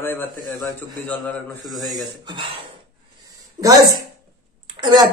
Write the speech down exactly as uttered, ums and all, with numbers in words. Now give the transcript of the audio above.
এবার এবার চোখ দিয়ে জল বেরানো শুরু হয়ে গেছে। গাইস, আমি।